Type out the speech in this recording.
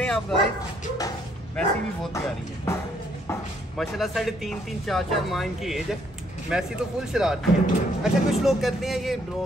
आप गाइस, मैसी भी बहुत प्यारी है माशाल्लाह। 3.5 3 4 4 माह इनकी एज है। मैसी तो फुल शरारती है। अच्छा, कुछ लोग कहते हैं ये।